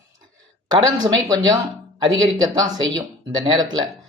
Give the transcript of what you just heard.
கடன் சுமை கொஞ்சம் அதிகரிக்கத்தான் செய்யும் இந்த நேரத்தில்.